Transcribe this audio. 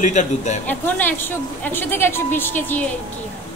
Litre দুধ দেয় এখন? 100 থেকে 120 কেজি কি হয়।